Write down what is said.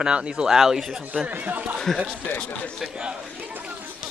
Out in these little alleys or something. That's sick. That's a sick alley.